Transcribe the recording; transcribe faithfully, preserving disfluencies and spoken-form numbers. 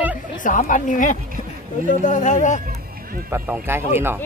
สามอันนี่ไหม ปลาตองใกล้ก็มีเนาะ.